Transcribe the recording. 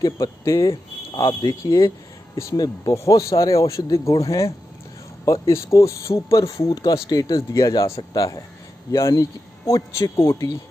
के पत्ते आप देखिए, इसमें बहुत सारे औषधिक गुण हैं और इसको सुपर फूड का स्टेटस दिया जा सकता है, यानी कि उच्च कोटि।